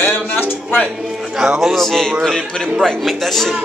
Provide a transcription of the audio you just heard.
Hell, that's too bright. Now hold up, yeah, put it bright. Make that shit.